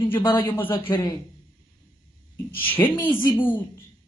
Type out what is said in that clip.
اینجا برای مذاکره؟ چه میزی بود؟